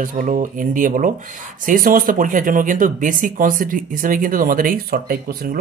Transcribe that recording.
বলো, এনডিএ বলো, সেই সমস্ত পরীক্ষার জন্য কিন্তু বেসিক কনসেপ্ট হিসেবে কিন্তু তোমাদের এই শর্ট টাইপ কোশ্চেনগুলো।